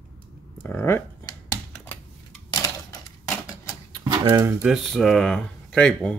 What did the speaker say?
All right. And this cable